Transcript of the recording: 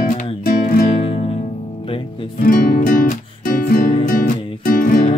Sangre de Jesús es eficaz.